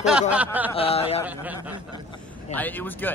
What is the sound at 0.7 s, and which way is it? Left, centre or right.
Speech, centre.